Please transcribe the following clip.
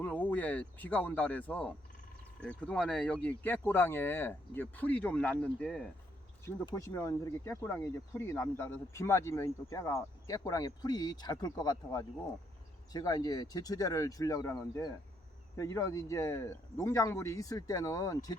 오늘 오후에 비가 온다 그래서 그동안에 여기 깨꼬랑에 이제 풀이 좀 났는데 지금도 보시면 저렇게 깨꼬랑에 이제 풀이 납니다. 그래서 비 맞으면 또 깨꼬랑에 풀이 잘 클 것 같아 가지고 제가 이제 제초제를 주려고 그러는데, 이런 이제 농작물이 있을 때는.